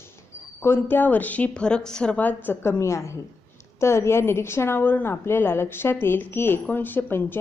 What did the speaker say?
कोणत्या वर्षी फरक सर्वात कमी आहे? तर या निरीक्षणावरून आपल्याला लक्षात येईल की 1985.